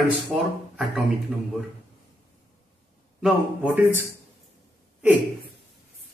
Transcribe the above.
Stands for atomic number. Now what is A?